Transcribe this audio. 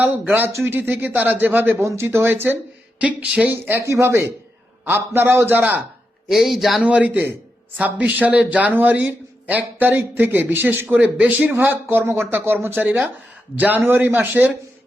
gratuity থেকে তারা যেভাবে বঞ্চিত হয়েছেন, ঠিক সেই একইভাবে আপনারাও যারা এই জানুয়ারিতে 26 সালের জানুয়ারির 1 তারিখ থেকে, বিশেষ করে বেশিরভাগ কর্মকর্তা কর্মচারীরা জানুয়ারি মাসের